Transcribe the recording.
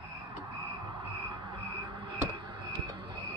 (no speech)